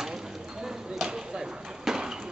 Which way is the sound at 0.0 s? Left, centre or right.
Centre.